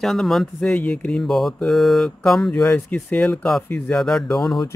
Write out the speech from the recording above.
चंद month से ये cream बहुत कम जो है, इसकी सेल काफ़ी ज़्यादा डाउन हो चुकी।